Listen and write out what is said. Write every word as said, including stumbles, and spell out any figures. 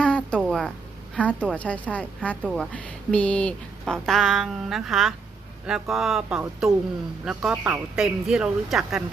ห้าตัว ห้าตัวใช่ใช่ห้าตัว มีเป๋าตังนะคะ แล้วก็เป๋าตุง แล้วก็เป๋าเต็มที่เรารู้จักกัน。